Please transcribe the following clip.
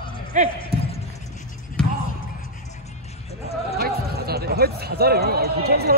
화이트 다 잘해. 화이트 다 잘해요. 아니, 못한 사람.